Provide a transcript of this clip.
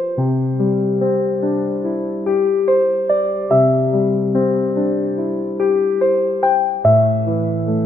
(no speech)